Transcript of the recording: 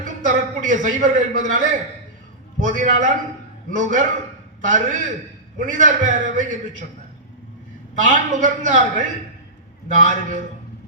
தரக்கூடிய சைவர்கள் என்பதனாலே பொதிநலன் நுகர் தரு புனிதர் பேரவை என்று சொன்னார். தான் நுகர்ந்தார்கள் இந்த 6 பேரும்.